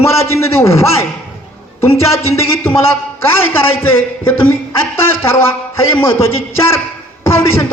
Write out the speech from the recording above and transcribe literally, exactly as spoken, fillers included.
तुम्हाला जिंदगी व्हाय, तुमच्या जिंदगीत तुम्हाला काय करायचंय हे तुम्ही आत्ताच ठरवा. हे महत्वाचे चार फाउंडेशन.